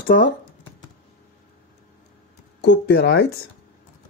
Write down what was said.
اختار copyright.